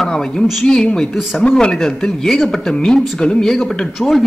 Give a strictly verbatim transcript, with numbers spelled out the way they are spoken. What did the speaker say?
ஸ்ரீயையும் வைத்து சமூக வலைதளத்தில் ஏகப்பட்ட மீம்ஸ்களும் ஏகப்பட்ட ட்ரோல்.